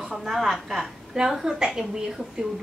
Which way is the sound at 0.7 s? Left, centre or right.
Centre.